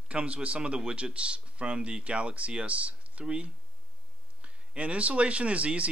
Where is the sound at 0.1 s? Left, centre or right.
Right.